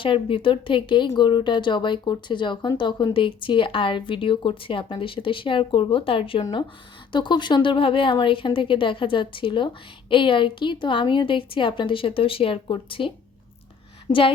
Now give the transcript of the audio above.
বাসার ভিতর থেকেই গরুটা জবাই করছে যখন, তখন দেখছি আর ভিডিও করছি, আপনাদের সাথে শেয়ার করব তার জন্য। তো খুব সুন্দরভাবে আমার এখান থেকে দেখা যাচ্ছিল এই আর কি। তো আমিও দেখছি, আপনাদের সাথেও শেয়ার করছি। যাই।